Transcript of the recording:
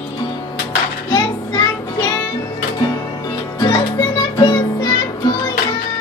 Yes, I can. Because then I feel sad for ya.